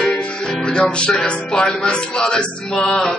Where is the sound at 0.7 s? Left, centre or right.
Centre.